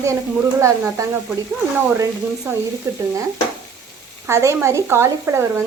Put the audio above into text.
எனக்கு முருகலாக இருந்தால் தாங்க பிடிக்கும். இன்னும் ஒரு 2 நிமிஷம் இருக்கட்டுங்க. அதே மாதிரி காலிஃப்ளவர்.